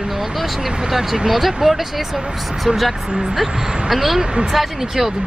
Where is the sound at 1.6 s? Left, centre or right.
Centre.